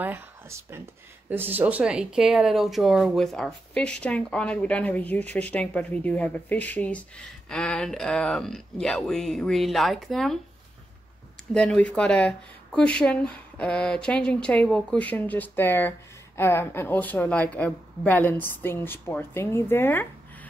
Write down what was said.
My husband. This is also an IKEA little drawer with our fish tank on it. We don't have a huge fish tank, but we do have a fishies, and yeah, we really like them. Then we've got a cushion, changing table cushion just there, and also like a balance thing, sport thingy there.